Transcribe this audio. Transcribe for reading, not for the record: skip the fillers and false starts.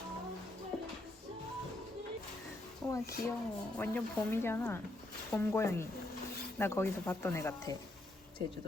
우와, 귀여워. 완전 봄이잖아. 봄 고양이. 나 거기서 봤던 애 같아. 제주도.